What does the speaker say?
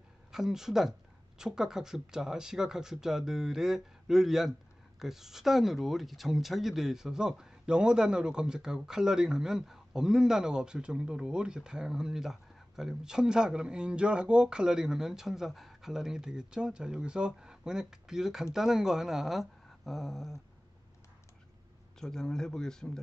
한 수단, 촉각학습자, 시각학습자들을 위한 그 수단으로 이렇게 정착이 되어 있어서 영어 단어로 검색하고 coloring하면 없는 단어가 없을 정도로 이렇게 다양합니다. 가령 천사 그럼 angel하고 coloring하면 천사 coloring이 되겠죠. 자, 여기서 그냥 비교적 간단한 거 하나 저장을 해 보겠습니다.